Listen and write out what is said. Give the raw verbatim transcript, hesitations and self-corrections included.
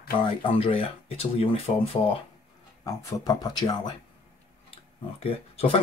By Andrea, Italy Uniform four, Alpha Papa Charlie. Okay, so thanks.